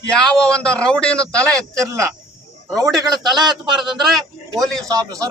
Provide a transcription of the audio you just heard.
ಯಾವ ಒಂದು ರೌಡಿನೂ ತಲೆ ಎತ್ತಿರಲ್ಲ. ರೌಡಿಗಳ ತಲೆ ಎತ್ತಬಾರ್ದಂದ್ರೆ ಪೊಲೀಸ್ ಆಫೀಸರ್.